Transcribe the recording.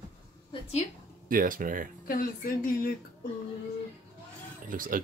That's you? Yeah, that's me right here. Kind of looks ugly, look. It looks ugly.